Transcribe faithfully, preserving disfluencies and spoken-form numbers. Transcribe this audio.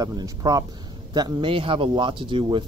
Inch prop. That may have a lot to do with